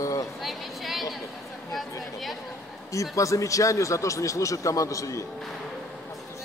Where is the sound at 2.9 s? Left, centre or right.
Left.